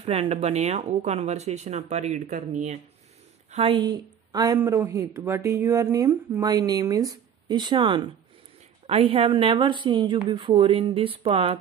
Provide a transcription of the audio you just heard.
Friend بنے آ، اوہ conversation آپاں ریڈ کرنی ہے۔ Hi, I am Rohit. What is your name? My name is Ishan. I have never seen you before in this park.